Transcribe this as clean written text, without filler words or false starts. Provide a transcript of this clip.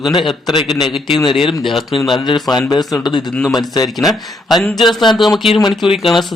എത്രയൊക്കെ negative നേടിയാലും Jasmine നല്ലൊരു fan base ഉണ്ടെന്ന് ഇതിൽ നിന്ന് മനസ്സിലായിരിക്കണം. അഞ്ചാം സ്ഥാനത്ത് നമുക്ക് ഈ ഒരു മണിക്കൂറിൽ കാണാൻ.